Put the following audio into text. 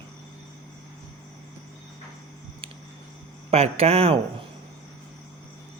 89